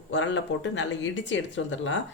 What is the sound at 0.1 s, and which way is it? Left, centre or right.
Speech, left.